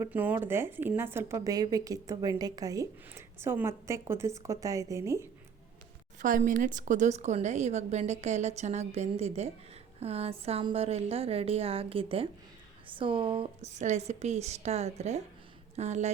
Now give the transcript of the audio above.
ಬಿಟ್ಟು ನೋಡಿದೆ, ಇನ್ನೂ ಸ್ವಲ್ಪ ಬೇಯಬೇಕಿತ್ತು ಬೆಂಡೆಕಾಯಿ. ಸೊ ಮತ್ತೆ ಕುದಿಸ್ಕೊತಾ ಇದ್ದೀನಿ. 5 ಮಿನಿಟ್ಸ್ ಕುದಿಸ್ಕೊಂಡೆ. ಇವಾಗ ಬೆಂಡೆಕಾಯಿ ಎಲ್ಲ ಚೆನ್ನಾಗಿ ಬೆಂದಿದೆ, ಸಾಂಬಾರೆಲ್ಲ ರೆಡಿ ಆಗಿದೆ. ಸೊ ರೆಸಿಪಿ ಇಷ್ಟ ಆದರೆ ಲೈಕ್.